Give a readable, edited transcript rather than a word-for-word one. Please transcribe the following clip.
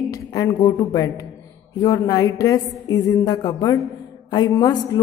And go to bed. Your night dress is in the cupboard. I must.